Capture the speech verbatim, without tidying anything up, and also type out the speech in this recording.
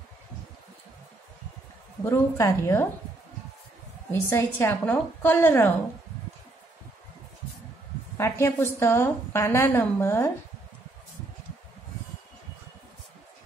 ગૃહ કાર્ય વિષય છે આપણો કલરવ. પાઠ્યપુસ્તક પાના નંબર.